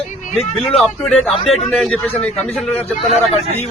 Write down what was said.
మీకు బిల్లులు up to date update ఉన్నాయని చెప్పేసి కమిషనర్ గారు చెప్తున్నారు. అక్కడ.